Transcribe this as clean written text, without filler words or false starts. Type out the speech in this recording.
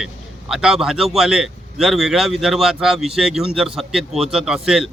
आता भाजपवाले जर वेगळ्या विदर्भाचा विषय घेऊन जर सत्तेत पोहोचत असेल.